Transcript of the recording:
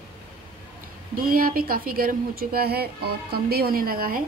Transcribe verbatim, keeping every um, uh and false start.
दूध यहाँ पे काफ़ी गर्म हो चुका है और कम भी होने लगा है।